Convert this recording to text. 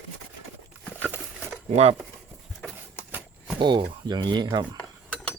วับ โอ้ อย่างนี้ครับ